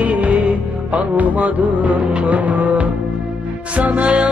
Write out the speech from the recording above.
Almadın mı? Sana.